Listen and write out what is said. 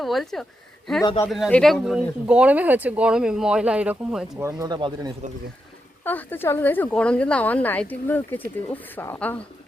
বলছো? হ্যাঁ, এটা গরমে হয়েছে, গরমে ময়লা এরকম হয়েছে। গরম জলটা বালতিটা নিয়ে এসো তাড়াতাড়ি। তো চলো, দেখছো গরম জল আমার নাইটিগুলো কেচে দিই। উফ বাবা।